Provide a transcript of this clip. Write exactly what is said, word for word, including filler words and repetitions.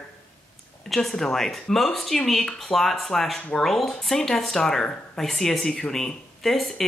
Just a delight. Most unique plot slash world, Saint Death's Daughter by C S E Cooney. This